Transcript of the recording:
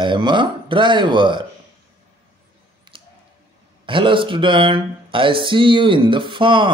I am a driver. Hello student, I see you in the farm.